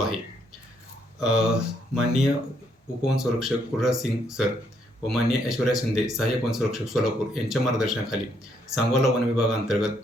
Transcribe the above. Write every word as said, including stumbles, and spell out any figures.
आहे. अ, माननीय उपवनसंरक्षक गुरुराज सिंग सर व माननीय ऐश्वर्या शिंदे, सहाय्यक वनसंरक्षक सोलापूर यांच्या मार्गदर्शनाखाली सांगोला वन विभागांतर्गत.